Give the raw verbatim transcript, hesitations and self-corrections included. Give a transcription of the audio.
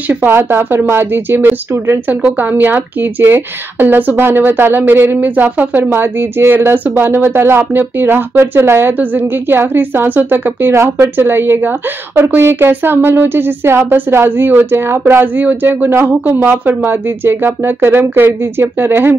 शिफा अता फरमा दीजिए, मेरे स्टूडेंट्स उनको कामयाब कीजिए। अल्लाह सुब्हानहू व तआला मेरे इल्म में इज़ाफ़ा फरमा दीजिए। अल्लाह सुब्हानहू व तआला आपने अपनी राह पर चलाया तो ज़िंदगी की आखिरी सांसों तक अपनी राह पर चलाइएगा। और कोई एक ऐसा अमल हो जाए जिससे आप बस राज़ी हो जाएं, आप राज़ी हो जाएं, गुनाहों को माफ़ फरमा दीजिएगा, अपना करम कर दीजिए, अपना रहम।